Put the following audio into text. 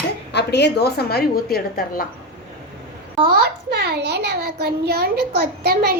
அப்படியே தோசை மாதிரி ஊற்றி எடுத்துடலாம். ஓட்ஸ் மாவில் நம்ம கொஞ்சோண்டு கொத்தமல்லி.